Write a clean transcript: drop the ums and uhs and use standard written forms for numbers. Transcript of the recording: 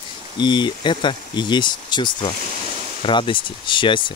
И это и есть чувство радости, счастья.